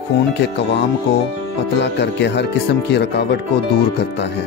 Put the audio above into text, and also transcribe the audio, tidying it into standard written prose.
खून के कवाम को पतला करके हर किस्म की रुकावट को दूर करता है।